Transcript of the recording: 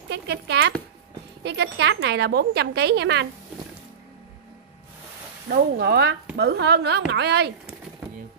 Cái kích cáp. Cái kích cáp này là 400 kg nha mấy anh. Đu ngựa, bự hơn nữa ông nội ơi.